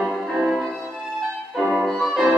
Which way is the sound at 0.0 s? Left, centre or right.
Centre.